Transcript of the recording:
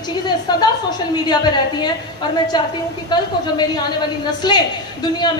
चीज़ें सदा social media पे रहती हैं और मैं चाहती हूँ कि कल को जब मेरी आने वाली नस्लें दुनिया में।